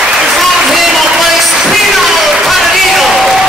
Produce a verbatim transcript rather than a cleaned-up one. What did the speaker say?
In front of him on bass, Pino Palladino.